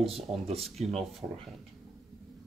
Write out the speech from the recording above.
On the skin of forehead.